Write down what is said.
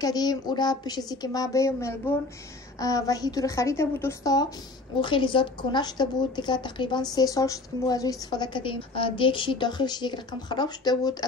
کردیم او را پیش از اینکه ما بیام ملبورن، وحید او را خریده بود دوستا. او خیلی زیاد کهنه شده بود دیگه، تقریبا 3 سال شد که ما از او استفاده کردیم. دیگشی داخلش یک رقم خراب شده بود.